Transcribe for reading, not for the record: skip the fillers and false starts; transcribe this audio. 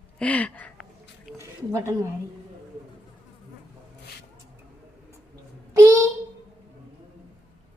Button भारी। P.